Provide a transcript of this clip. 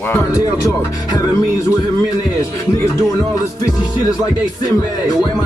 Cartel talk, having meetings with Jimenez. Niggas doing all this fishy shit is like they Sinbad. The way my